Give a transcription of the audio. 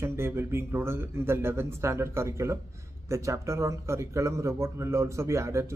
Day will be included in the 11th standard curriculum. The chapter on curriculum report will also be added to